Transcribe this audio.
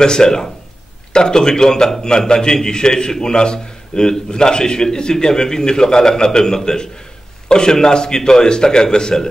Wesela. Tak to wygląda na dzień dzisiejszy u nas, w naszej świetlicy, nie wiem, w innych lokalach na pewno też. Osiemnastki to jest tak jak wesele.